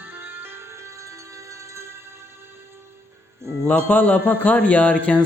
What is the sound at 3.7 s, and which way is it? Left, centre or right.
Speech, left.